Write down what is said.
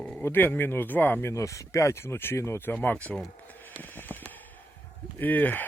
1, мінус 2, мінус 5 вночі, ну це максимум. І